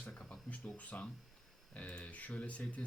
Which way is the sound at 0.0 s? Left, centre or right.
Left.